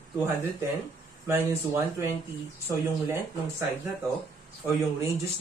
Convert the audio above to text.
210 minus 120. So, yung length ng side na to, or yung radius.